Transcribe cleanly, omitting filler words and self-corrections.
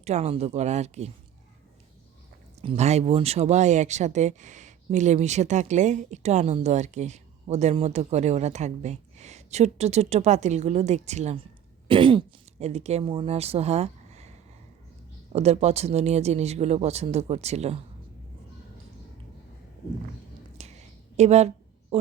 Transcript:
একটু আনন্দ করা আর কি। ভাই বোন সবাই একসাথে মিলেমিশে থাকলে একটু আনন্দ আর কি, ওদের মতো করে ওরা থাকবে। ছোট্ট ছোট্ট পাতিলগুলো দেখছিলাম। এদিকে মন আর সোহা ওদের পছন্দনীয় জিনিসগুলো পছন্দ করছিল। এবার।